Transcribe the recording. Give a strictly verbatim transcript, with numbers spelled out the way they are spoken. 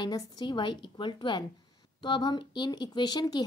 Minus three y equal twelve. तो अब हम इन इक्वेशन की।